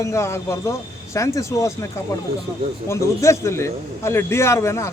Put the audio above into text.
ಆಗಬಾರ್ದು, ಶಾಂತಿ ಸುವಾಸನೆ ಕಾಪಾಡಬೇಕನ್ನೋ ಒಂದು ಉದ್ದೇಶದಲ್ಲಿ ಅಲ್ಲಿ DRVನ.